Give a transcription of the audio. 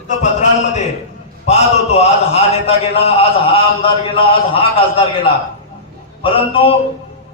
वृत्तपत्रांमध्ये पाहत होतो, आज हा नेता गेला, आज हा आमदार गेला, आज हा खासदार गेला, परंतु.